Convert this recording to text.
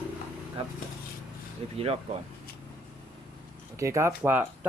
ครับ AP รอบก่อน โอเคครับกว่า